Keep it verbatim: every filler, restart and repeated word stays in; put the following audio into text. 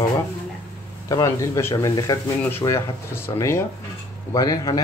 طبعا دي البشاميل اللي خد منه شوية حط في الصينية، وبعدين هنعمل.